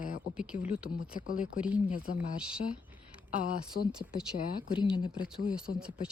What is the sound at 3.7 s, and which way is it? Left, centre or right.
Speech, left.